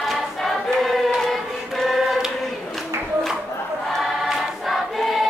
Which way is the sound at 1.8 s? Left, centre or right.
Centre.